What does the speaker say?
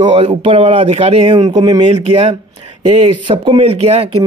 ऊपर वाला अधिकारी हैं उनको मैं मेल किया, ये सबको मेल किया कि।